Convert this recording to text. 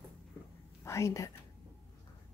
Behind it.